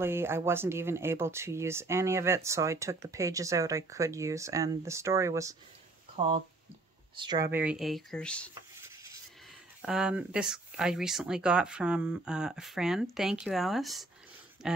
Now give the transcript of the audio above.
I wasn't even able to use any of it, so I took the pages out I could use, and the story was called Strawberry Acres. This I recently got from a friend. Thank you, Alice.